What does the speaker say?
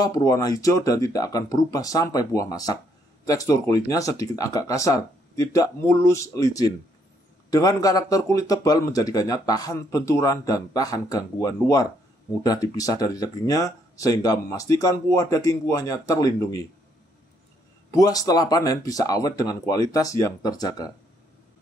Berwarna hijau dan tidak akan berubah sampai buah masak. Tekstur kulitnya sedikit agak kasar, tidak mulus licin. Dengan karakter kulit tebal menjadikannya tahan benturan dan tahan gangguan luar. Mudah dipisah dari dagingnya sehingga memastikan buah daging buahnya terlindungi. Buah setelah panen bisa awet dengan kualitas yang terjaga.